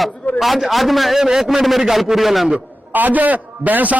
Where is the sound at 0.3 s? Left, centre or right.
Centre.